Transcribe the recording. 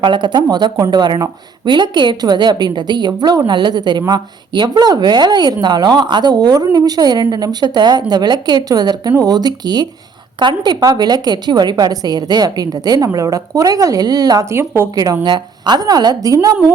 பழக்கத்தை கொண்டு வரணும். விளக்கு ஏற்றுவது அப்படின்றது எவ்வளோ நல்லது தெரியுமா? எவ்வளோ வேலை இருந்தாலும் அதை ஒரு நிமிஷம் 2 நிமிஷத்தை இந்த விளக்கேற்றுவதற்குன்னு ஒதுக்கி கண்டிப்பாக விளக்கேற்றி வழிபாடு செய்கிறது அப்படின்றது நம்மளோட குறைகள் எல்லாத்தையும் போக்கிடுங்க. அதனால தினமும்